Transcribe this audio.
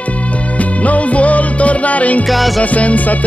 Non vuol tornare in casa senza te.